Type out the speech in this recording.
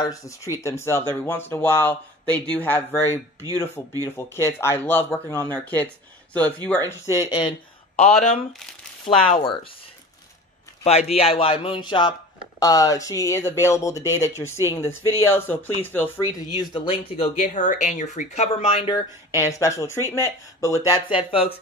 To treat themselves every once in a while. They do have very beautiful, beautiful kits. I love working on their kits. So if you are interested in Autumn Flowers by DIYMoon Shop, she is available the day that you're seeing this video. So please feel free to use the link to go get her and your free cover minder and special treatment. But with that said, folks,